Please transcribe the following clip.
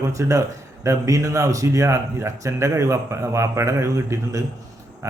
കുറിച്ച് ഡബ് ചെയ്യുന്നൊന്നും ആവശ്യമില്ല. അച്ഛന്റെ കഴിവ്, വാപ്പയുടെ കഴിവ് കിട്ടിയിട്ടുണ്ട്.